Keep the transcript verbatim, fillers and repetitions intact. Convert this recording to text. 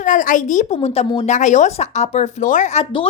I D, pumunta muna kayo sa upper floor at doon